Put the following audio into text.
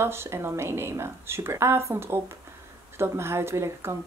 Tas en dan meenemen. Super avond op, zodat mijn huid weer lekker kan.